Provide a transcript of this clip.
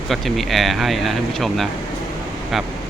ก็จะมีแอร์ให้นะท่านผู้ชมนะครับ